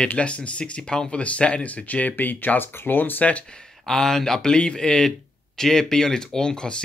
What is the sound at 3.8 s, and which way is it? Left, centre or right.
Speech, centre.